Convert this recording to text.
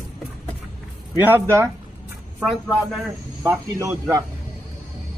We have the front runner Bucky load rack.